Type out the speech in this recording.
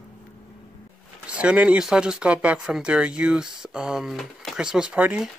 Sione and Esau just got back from their youth Christmas party.